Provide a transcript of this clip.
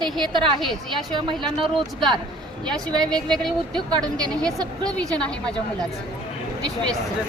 हे तर आहेच, याशिवाय महिलांना रोजगार, याशिवाय वेगवेगळे उद्योग काढून देणे, हे सगळं विजन आहे माझ्या मुलाचं, विश्वेशचं.